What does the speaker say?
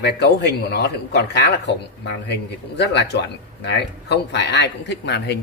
Về cấu hình của nó thì cũng còn khá là khủng, màn hình thì cũng rất là chuẩn. Đấy, không phải ai cũng thích màn hình.